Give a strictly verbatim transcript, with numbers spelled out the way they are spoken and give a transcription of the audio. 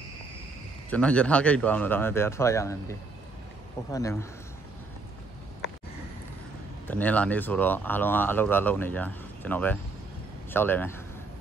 ကျွန်တော်ရထားဂိတ်သွားမလို့ဒါပေမဲ့ဘယ်ထွက်ရမလဲမသိဟိုခါနေမှာတနေ့လာနေဆိုတော့အားလုံးကအလုပ်တော့လုပ်နေကြကျွန်တော်ပဲရှောက်လဲမယ်။